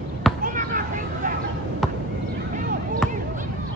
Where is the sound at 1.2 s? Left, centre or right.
Right.